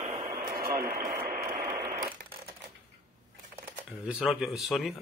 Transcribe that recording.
This radio is Sony.